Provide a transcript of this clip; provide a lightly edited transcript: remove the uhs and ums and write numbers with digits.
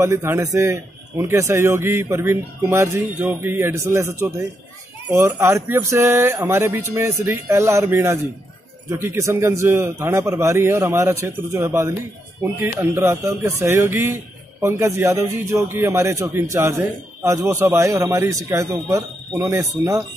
कोतवाली थाने से उनके सहयोगी प्रवीण कुमार जी जो कि एडिशनल SHO थे, और RPF से हमारे बीच में श्री LR Meena ji जो कि किशनगंज थाना प्रभारी है और हमारा क्षेत्र जो है बादली उनकी अंडर आता है, उनके सहयोगी पंकज यादव जी जो कि हमारे चौकी इंचार्ज हैं, आज वो सब आए और हमारी शिकायतों पर उन्होंने सुना।